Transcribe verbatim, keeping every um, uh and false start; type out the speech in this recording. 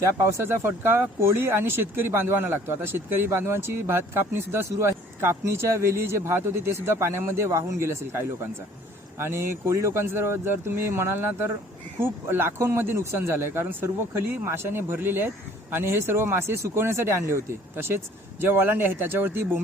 त्या पावसाचा फटका कोळी आणि शेतकरी बांधवांना लागतो. आता शेतकरी बांधवांची भात कापणीसुद्धा सुरू आहे. कापणीच्या वेळी जे भात होते ते सुद्धा पाण्यामध्ये वाहून गेले असेल काही लोकांचा. आणि कोळी लोकांचं जर जर तुम्ही म्हणाल ना तर खूप लाखोंमध्ये नुकसान झालं आहे, कारण सर्व खली माशाने भरलेले आहेत आणि हे सर्व मासे सुकवण्यासाठी आणले होते. तसेच जे वलांडे आहेत त्याच्यावरती बोंबील.